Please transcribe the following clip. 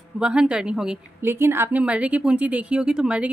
वहन करनी होगी। लेकिन आपने मर्रे की पूंजी देखी होगी तो मर्रे की।